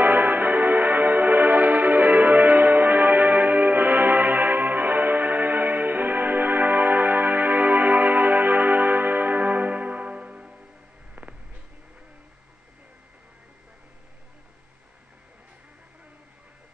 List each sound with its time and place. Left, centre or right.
0.0 s music: right